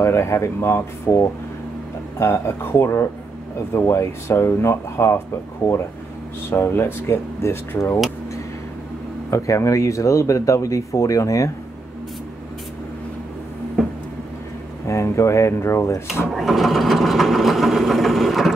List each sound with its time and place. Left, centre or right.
0.0 s speech: left
6.5 s speech: left
9.3 s speech: left
14.9 s speech: left
16.3 s sewing machine: centre